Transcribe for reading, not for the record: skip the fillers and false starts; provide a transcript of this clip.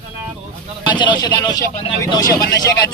5, 910, 915, 20, 950, 1.